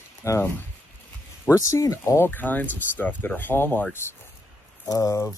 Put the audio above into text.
We're seeing all kinds of stuff that are hallmarks of